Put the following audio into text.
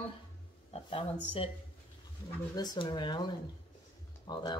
Let that one sit. We'll move this one around and all that.